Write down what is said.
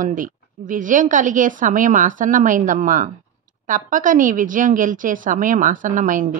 ఉంది. విజయం కలిగే సమయం ఆసన్నమైందమ్మా. తప్పక నీ విజయం గెలిచే సమయం ఆసన్నమైంది.